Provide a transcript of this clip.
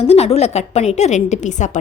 வந்து நடுவில் கட் பண்ணிவிட்டு 2 பீஸாக.